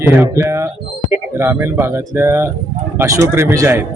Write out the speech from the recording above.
आपल्या ग्रामीण भागातल्या अश्वप्रेमी जे आहेत.